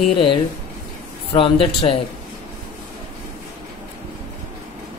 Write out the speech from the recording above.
Derailed from the track.